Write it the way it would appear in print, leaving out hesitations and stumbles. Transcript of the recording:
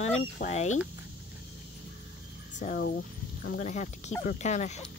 And play. So I'm going to have to keep her kind of